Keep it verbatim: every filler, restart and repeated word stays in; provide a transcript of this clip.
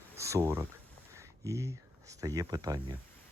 сорок. І стає питання.